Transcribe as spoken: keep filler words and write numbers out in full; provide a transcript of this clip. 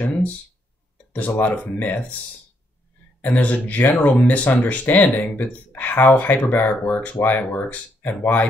There's a lot of myths, and there's a general misunderstanding with how hyperbaric works, why it works, and why.